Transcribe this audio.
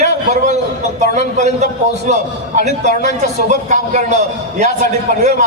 बरोबर तरुणांपर्यंत पोहोचणं आणि तरुणांच्या सोबत काम करणं यासाठी पनवेल.